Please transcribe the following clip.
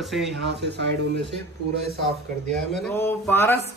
से यहाँ से साइडों में से पूरा साफ कर दिया है मैंने। तो पारस।